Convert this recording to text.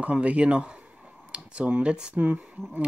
Kommen wir hier noch zum letzten.